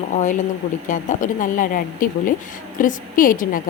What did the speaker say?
ഓയിലൊന്നും കുടിക്കാത്ത ഒരു നല്ലൊരു അടിപൊളി ക്രിസ്പി ആയിട്ട് ഉണ്ടാക്കാം.